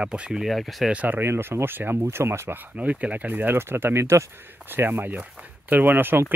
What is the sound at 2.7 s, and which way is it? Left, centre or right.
Speech, right.